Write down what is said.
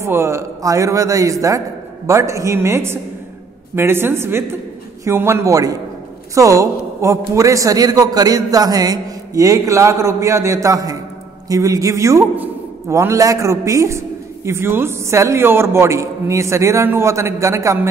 Ayurveda is that, but he makes medicines with human body. So वह पूरे शरीर को खरीदता है, 1 लाख रुपया देता है. He will give you 1 lakh rupees if you sell your body. నీ శరీరాన్ని నువ్వు అతనికి గనక.